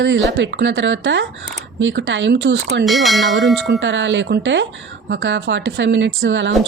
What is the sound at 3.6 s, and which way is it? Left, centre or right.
A woman's voice, right.